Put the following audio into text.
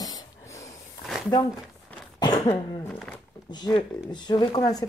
Donc, je vais commencer.